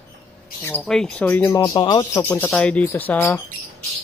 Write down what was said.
Okay, so yun yung mga pang-out. So punta tayo dito sa